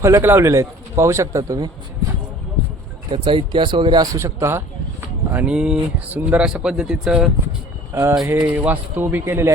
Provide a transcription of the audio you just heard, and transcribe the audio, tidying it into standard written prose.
फलक लावलेले आहेत, पाहू शकता तुम्ही. त्याचा इतिहास वगैरे असू शकतो हा. आणि सुंदर अशा पद्धतीचं हे वास्तू उभी केलेली आहे.